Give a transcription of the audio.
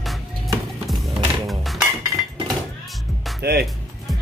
Hey.